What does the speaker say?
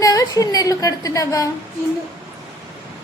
చిన్న ఇల్లు కడుతున్నావా? ఇల్లు.